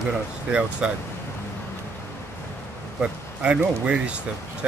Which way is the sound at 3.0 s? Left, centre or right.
Centre.